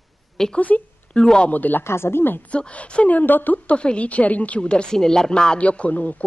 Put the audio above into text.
E così l'uomo della casa di mezzo se ne andò tutto felice a rinchiudersi nell'armadio con un